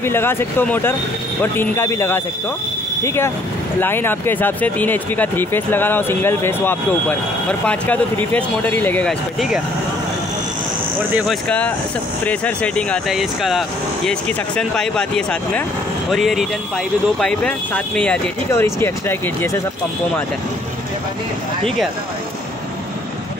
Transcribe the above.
भी लगा सकते हो मोटर और 3 का भी लगा सकते हो, ठीक है। लाइन आपके हिसाब से 3 HP का 3 फेस लगाना हो, सिंगल फेस वो आपके ऊपर, और 5 का तो 3 फेस मोटर ही लगेगा इस पर, ठीक है। और देखो इसका सब प्रेशर सेटिंग आता है, ये इसकी सक्शन पाइप आती है साथ में, और ये रिटर्न पाइप है, 2 पाइप है साथ में ही आती है, ठीक है। और इसकी एक्स्ट्रा किट जैसे सब पंपों में आता है, ठीक है।